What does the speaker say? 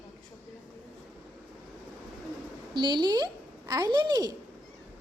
Lily, I lily.